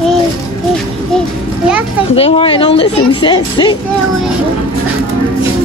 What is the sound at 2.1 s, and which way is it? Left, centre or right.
Speech, centre.